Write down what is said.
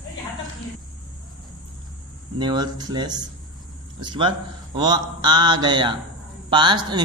Nevertheless. उसके बाद वह आ गया, पास्ट।